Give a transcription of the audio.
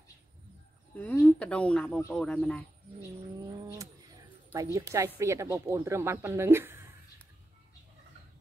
តំណងណាបងប្អូនហើយម្នេះ បែកញឹកចៃព្រាតណាបងប្អូនត្រឹមបានប៉ុណ្្នឹង។